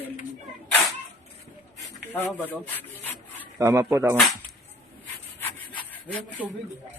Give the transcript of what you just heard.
Tama ba to? Tama po, tama. Ayan po tubig.